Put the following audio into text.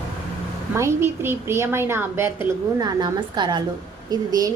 మైవి3 ప్రియమైన అభ్యర్థులకు నా నమస్కారాలు. ఇది దేని?